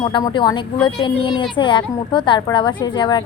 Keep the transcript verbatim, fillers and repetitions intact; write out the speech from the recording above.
মোটামুটি অনেকগুলোই পেন নিয়ে নিয়েছে এক মুঠো। তারপর আবার শেষে আবার।